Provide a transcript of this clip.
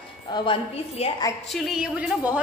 One piece लिया है। Actually ये मुझे ना बहुत